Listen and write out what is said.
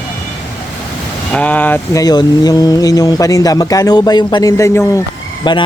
At ngayon, yung inyong paninda, magkano ba yung paninda nyong banana?